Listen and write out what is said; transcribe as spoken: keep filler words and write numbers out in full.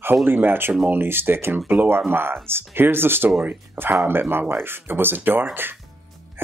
Holy matrimonies that can blow our minds. Here's the story of how I met my wife. It was a dark